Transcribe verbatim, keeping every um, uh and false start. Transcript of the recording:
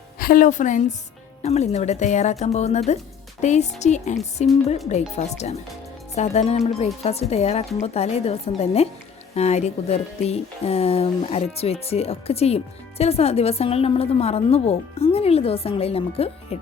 Hello friends, നമ്മൾ ഇന്നിവിടെ തയ്യാറാക്കാൻ പോകുന്നത് tasty and simple ബ്രേക്ക്ഫാസ്റ്റാണ്. സാധാരണ നമ്മൾ ബ്രേക്ക്ഫാസ്റ്റ് തയ്യാറാക്കുമ്പോൾ തലേ ദിവസം തന്നെ അരി കുതിർത്തി അരച്ച് വെച്ച് ഒക്കെ ചെയ്യും. ചില ദിവസങ്ങളിൽ നമ്മളത് മറന്നു പോകും. അങ്ങനെയുള്ള ദിവസങ്ങളിൽ നമുക്ക്.